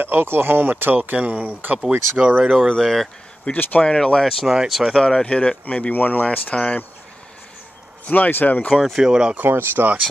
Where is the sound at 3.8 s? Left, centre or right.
Centre.